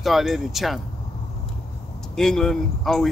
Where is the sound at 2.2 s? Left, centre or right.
Centre.